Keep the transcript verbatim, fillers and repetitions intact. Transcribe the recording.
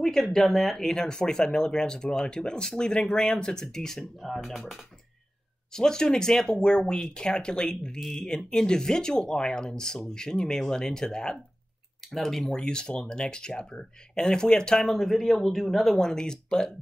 We could have done that, eight hundred forty-five milligrams if we wanted to, but let's leave it in grams. It's a decent uh, number. So let's do an example where we calculate the an individual ion in solution. You may run into that. That'll be more useful in the next chapter. And if we have time on the video, we'll do another one of these, but